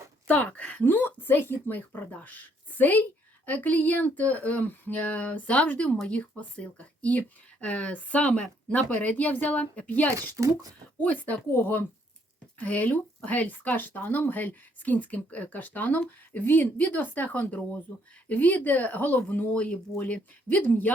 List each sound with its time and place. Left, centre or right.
0.3 s a woman's voice: left
10.2 s a child's voice: right
11.0 s a woman's voice: left